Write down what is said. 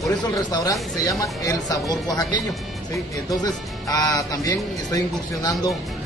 Por eso el restaurante se llama El Sabor Oaxaqueño, ¿sí? Entonces también estoy incursionando.